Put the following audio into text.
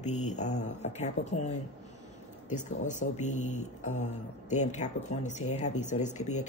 Be a Capricorn. This could also be, damn, Capricorn is here heavy. So this could be a